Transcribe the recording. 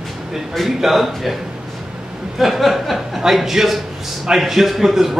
Are you done? Yeah. I just put this.